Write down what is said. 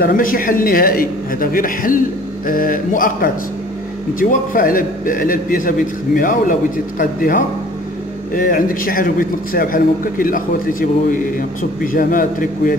راه ماشي حل نهائي، هذا غير حل مؤقت. انت واقفة على البياسه بغيتي تخدميها ولا بغيتي تقاديها، عندك شي حاجة بغيت تنقصيها بحال هكا. كاين الأخوات اللي تيبغيو ينقصوا بيجامات، تريكويات.